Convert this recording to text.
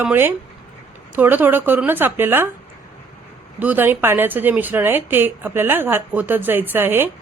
त्यामुळे थोडं थोडं करूनच आपल्याला दूध आणि पाण्याचं जे मिश्रण आहे ते आपल्याला ओतत जायचं आहे.